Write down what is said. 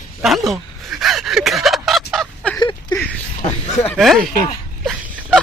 টান দাও। হ্যাঁ।